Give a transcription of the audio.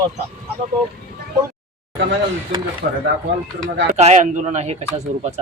आता तो काय आंदोलन आहे, कशा स्वरूपाचं?